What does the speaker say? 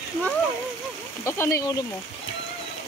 Basa na yung ulo mo.